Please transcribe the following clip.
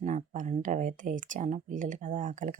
అప్పాలంటే అవైతే ఇచ్చాను. పిల్లలు కదా ఆకలి.